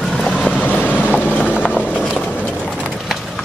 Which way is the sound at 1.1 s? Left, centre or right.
Left.